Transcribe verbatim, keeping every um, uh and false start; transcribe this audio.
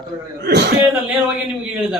ಹೇಳಿದಾರೆ, ನೇರವಾಗಿ ನಿಮ್ಗೆ ಹೇಳಿದ್ದಾರೆ.